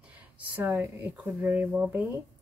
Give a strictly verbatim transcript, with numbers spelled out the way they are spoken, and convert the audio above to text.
So it could very well be.